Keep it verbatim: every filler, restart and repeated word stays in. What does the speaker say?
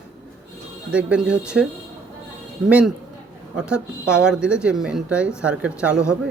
দেখবেন যে হচ্ছে মেন, অর্থাৎ পাওয়ার দিলে যে মেনটাই সার্কিট চালু হবে।